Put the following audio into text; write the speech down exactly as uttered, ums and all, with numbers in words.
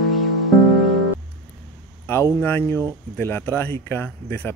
A un año de la trágica desaparición.